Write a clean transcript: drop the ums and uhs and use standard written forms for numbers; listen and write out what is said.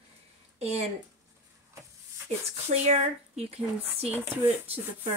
And it's clear. You can see through it to the